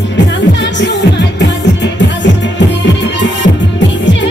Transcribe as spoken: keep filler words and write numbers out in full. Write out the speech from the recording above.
Santal Samaj Pachi Kasuri.